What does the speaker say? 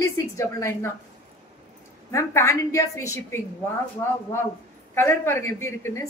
699 தான் ma'am. Pan India free shipping. Wow wow wow. Colour பாருங்க எப்படி இருக்குன்னு.